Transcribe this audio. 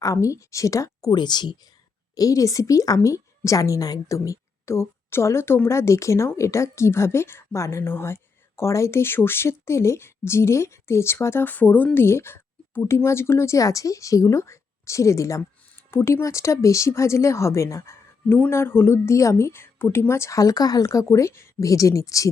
আমি সেটা করেছি। এই রেসিপি আমি জানি না একদমই। তো চলো তোমরা দেখে নাও এটা কিভাবে বানানো হয়। কড়াইতে সর্ষের তেলে জিরে, তেজপাতা ফোড়ন দিয়ে পুঁটি মাছগুলো যে আছে সেগুলো ছেড়ে দিলাম। পুঁটি মাছটা বেশি ভাজলে হবে না। নুন আর হলুদ দিয়ে আমি পুঁটি মাছ হালকা হালকা করে ভেজে নিচ্ছি।